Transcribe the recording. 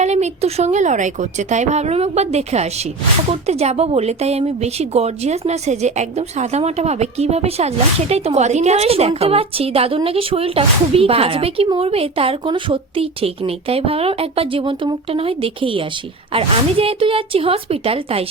মৃত্যুর সঙ্গে লড়াই করছে, তাই ভাবলাম একবার দেখে আসি। করতে যাব বলে তাই আমি বেশি গর্জিয়াস না সেজে একদম সাদামাটা ভাবে কিভাবে সাজলাম সেটাই তোমাদেরকে আজকে শুনতে পাচ্ছি। দাদুর নাকি শরীরটা খুবই বাঁচবে কি মরবে তার কোনো সত্যিই ঠিক নেই, তাই ভাবলাম একবার জীবন্ত মুখটা না হয় দেখেই আসি। আর আমি যেহেতু যাচ্ছি হসপিটাল, তাই।